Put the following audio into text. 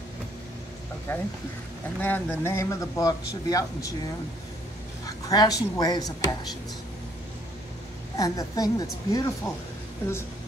Okay, and then the name of the book should be out in June, Crashing Waves of Passions. And the thing that's beautiful is